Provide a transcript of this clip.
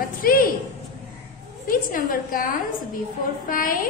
3. Which number comes before 5?